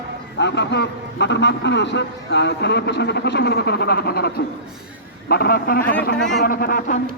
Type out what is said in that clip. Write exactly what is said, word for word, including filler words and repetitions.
তাকে মাঠের মাঝখানে এসে খেলোয়াড়দের সঙ্গে কুশল বিনিময় করার জন্য আহ্বান জানাচ্ছি। মাঠের মাঝখানে সফর সঙ্গে অনেকে রয়েছেন।